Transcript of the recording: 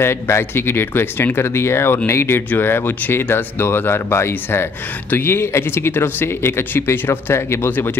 Batch 3 की date को extend कर दिया है और नई डेट जो है वो 6/10/2022 है। तो ये HEC की तरफ से एक अच्छी पेशरफ्त है कि बहुत से बच्चे।